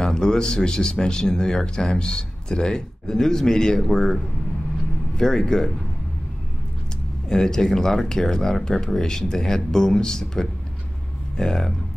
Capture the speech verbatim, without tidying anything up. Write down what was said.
John Lewis, who was just mentioned in the New York Times today. The news media were very good, and they'd taken a lot of care, a lot of preparation. They had booms to put um,